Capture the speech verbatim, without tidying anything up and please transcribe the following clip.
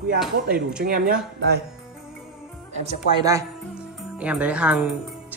quy rờ code đầy đủ cho anh em nhé. Đây, em sẽ quay đây. Anh em thấy hàng.